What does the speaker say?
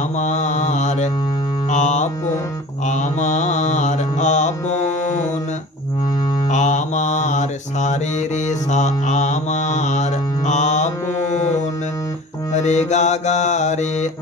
আমার আমার আপন, আমার সারে রে সা আমার আপন, রে গা গা রে।